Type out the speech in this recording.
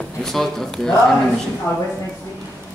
Result of the vending machine. Always next week.